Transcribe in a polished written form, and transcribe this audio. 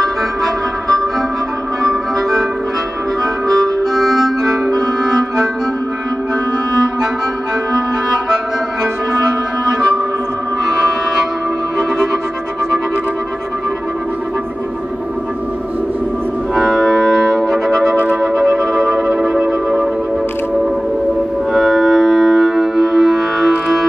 (no speech)